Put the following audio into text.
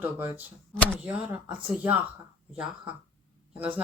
Подобається. А, Яра. А це Яха. Яха. Я не знаю.